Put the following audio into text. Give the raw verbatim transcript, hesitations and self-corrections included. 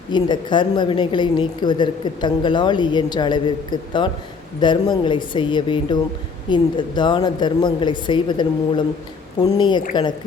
இந்த கர்ம வினைகளை நீக்குவதற்கு தங்களால் இயன்ற அளவிற்குத்தான் தர்மங்களை செய்ய வேண்டும். இந்த தான தர்மங்களை செய்வதன் மூலம் புண்ணிய கணக்கு.